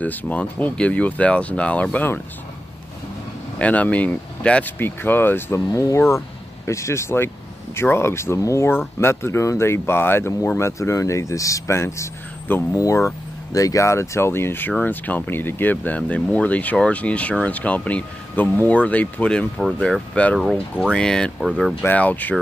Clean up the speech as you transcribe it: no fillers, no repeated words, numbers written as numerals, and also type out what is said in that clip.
This month, we'll give you a $1,000 bonus. And I mean, that's because the more, it's just like drugs, the more methadone they buy, the more methadone they dispense, the more they got to tell the insurance company to give them. The more they charge the insurance company, the more they put in for their federal grant or their voucher.